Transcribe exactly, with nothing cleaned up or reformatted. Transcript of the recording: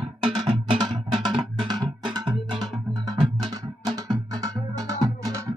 (no speech)